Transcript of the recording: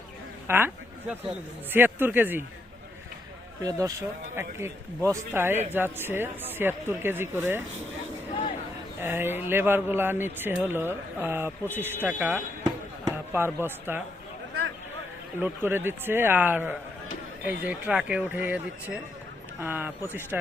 হ্যাঁ, 76 কেজি। প্রিয় দর্শক, এক এক বস্তায় যাচ্ছে 76 কেজি করে। এই লেবারগুলা নিচ্ছে হলো 25 টাকা পার বস্তা, লোড করে দিচ্ছে। আর এই যে ট্রাকে উঠে দিচ্ছে 25 টাকা।